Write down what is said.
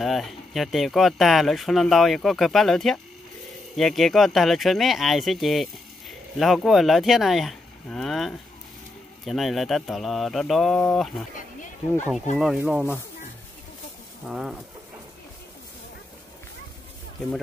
Giờ tiền có ta lỡ xuống đâu giờ có cái bắt lỡ thiết giờ kia có ta lỡ xuống mấy ai sẽ chị là họ có lỡ thiết này đó cho này là ta tỏ là đó đó nhưng không không lo đi lo nó đó.